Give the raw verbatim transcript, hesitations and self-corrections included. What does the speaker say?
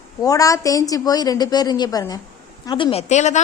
ஓடா தேஞ்சு போய் ரெண்டு பேர் இங்கே பாருங்க. அது மெத்தையில தான்.